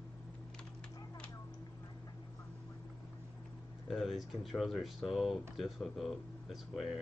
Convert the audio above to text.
Yeah, these controls are so difficult, I swear.